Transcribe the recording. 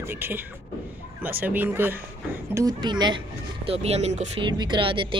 देखें बस अभी इनको दूध पीना है, तो अभी हम इनको फीड भी करा देते हैं।